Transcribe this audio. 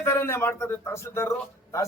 ತರನೇ ಮಾಡ್ತಾರೆ ತಹಸೀಲ್ದಾರರು.